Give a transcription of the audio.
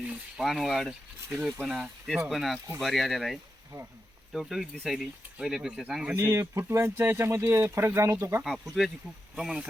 पानवाढ, हिरवेपणा, तेजपणा खूप भारी आलेला आहे. हा हा टवटवीत दिसायली, पहिल्यापेक्षा चांगली. आणि फुटव्यांच्या याच्यामध्ये फरक जाणवतो का? हा, फुटव्याची खूप प्रमाण.